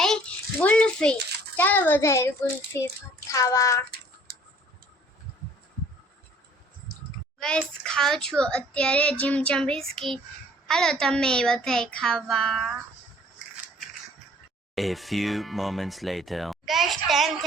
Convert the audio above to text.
ગુલ્ફી. ચાલો બધા ગુલ્ફી ખાવા. ગાઈસ, ખાવ છું અત્યારે જીમજામ બિસ્કીટ. હાલો તમે બધાય ખાવા. A few moments later. Guys, time.